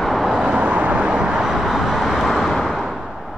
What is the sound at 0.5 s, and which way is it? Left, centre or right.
Vehicle, right.